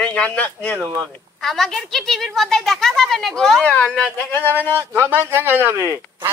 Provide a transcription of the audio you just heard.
এই গানটা নিয়ে নেবো আমি। আমাদের কি টিভির পর্দায় দেখা যাবে না গো? ওরে আল্লাহ, দেখা যাবে না, সবাই দেখা যাবে।